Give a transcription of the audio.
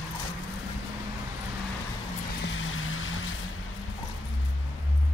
(no speech)